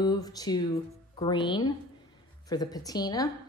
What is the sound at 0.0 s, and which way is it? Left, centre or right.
Speech, centre.